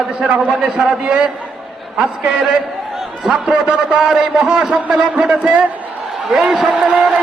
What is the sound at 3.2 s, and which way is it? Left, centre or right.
A man's voice, right.